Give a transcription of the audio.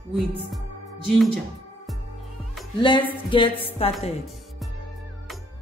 with ginger. Let's get started.